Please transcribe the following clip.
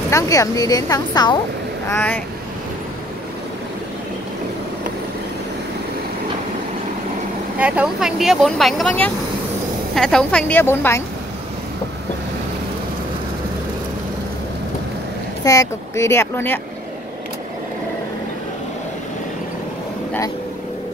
Đăng kiểm thì đến tháng 6. Đấy. Hệ thống phanh đĩa 4 bánh các bác nhé. Hệ thống phanh đĩa 4 bánh. Xe cực kỳ đẹp luôn đấy ạ. Đây.